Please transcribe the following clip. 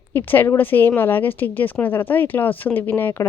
ఇటు సైడ్ కూడా సేమ్ అలాగే స్టిక్ చేసుకున్న తర్వాత ఇట్లా వస్తుంది వినాయకుడు.